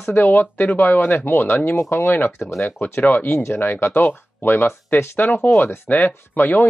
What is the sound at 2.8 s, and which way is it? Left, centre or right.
Speech, left.